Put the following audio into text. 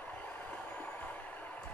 (no speech)